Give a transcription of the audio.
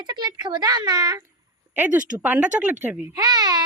Chocolate খাবো, দাও না। এই দুষ্টু, পান্ডা চকলেট খাবি? হ্যাঁ।